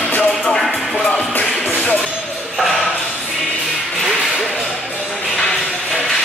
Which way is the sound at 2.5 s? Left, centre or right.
Centre.